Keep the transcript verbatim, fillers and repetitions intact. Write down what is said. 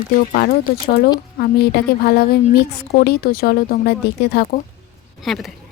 নিতেও পারো। তো চলো আমি এটাকে ভালোভাবে মিক্স করি। তো চলো তোমরা দেখতে থাকো। হ্যাঁ।